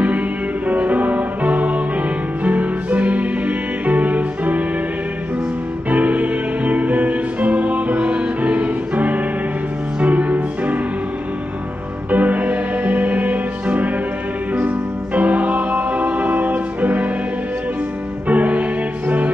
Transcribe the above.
You that are longing to see His face, will you this moment His grace receive? Grace, grace, God's grace, grace.